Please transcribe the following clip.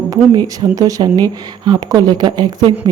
భూమి సంతోషాన్ని ఆపుకోలేక ఎక్సైట్మెంట్.